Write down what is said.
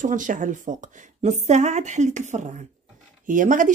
وغنشعل الفوق نص ساعة عاد حليت الفران. هي ما غادي.